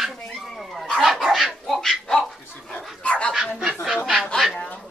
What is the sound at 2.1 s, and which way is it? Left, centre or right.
Dog, centre.